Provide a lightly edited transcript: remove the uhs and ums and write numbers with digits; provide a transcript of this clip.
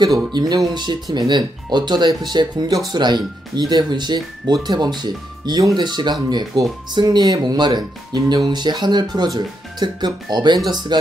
또 임영웅 씨 팀에는 어쩌다 FC의 공격수 라인 이대훈 씨, 모태범 씨, 이용대 씨가 합류했고 승리의 목마른 임영웅 씨의 한을 풀어줄 특급 어벤져스가.